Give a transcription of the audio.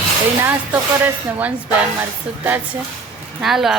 તો એ નાસ્તો કરે છે ને વંશભાઈ અમારે સુતા છે. હાલો.